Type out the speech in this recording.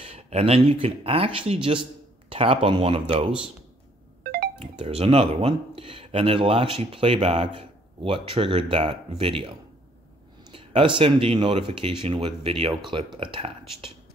And then you can actually just tap on one of those. There's another one, and it'll actually play back what triggered that video. SMD notification with video clip attached.